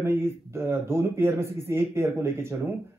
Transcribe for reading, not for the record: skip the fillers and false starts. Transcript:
मैं ये दोनों पेयर में से किसी एक पेयर को लेके चलूं।